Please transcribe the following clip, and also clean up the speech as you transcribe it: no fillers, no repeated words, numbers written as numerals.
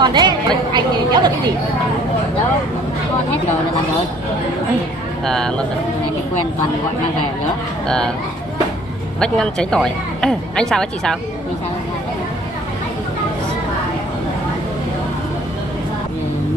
Còn thế anh thì kéo được cái gì? Đâu, con hết rồi là làm rồi. À, mâm rồi. Này cái quen toàn gọi mang về nhớ. À, vách ngăn cháy tỏi. Anh sao ấy chị sao? Mình sao?